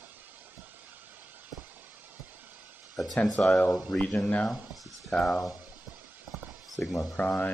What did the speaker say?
A tensile region now. This is tau sigma prime.